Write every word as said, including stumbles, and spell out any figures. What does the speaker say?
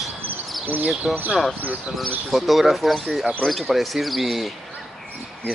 Un nieto. No, sí, eso no necesito. Fotógrafo. Aprovecho para decir mi, mi